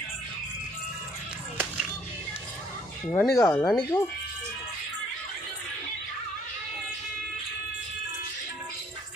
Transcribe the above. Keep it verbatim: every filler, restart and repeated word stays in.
ఇవన్నీ కావాలా నీకు?